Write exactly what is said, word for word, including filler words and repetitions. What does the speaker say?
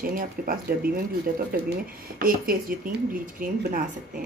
यानी आपके पास डब्बी में मौजूद है तो आप डब्बी में एक फेस जितनी ब्लीच क्रीम बना सकते हैं।